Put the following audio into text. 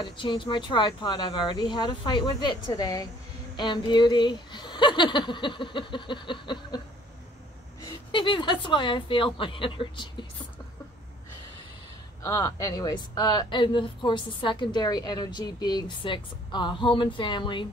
To change my tripod. I've already had a fight with it today. And beauty. Maybe that's why I feel my energies. Anyways, and of course the secondary energy being 6, home and family.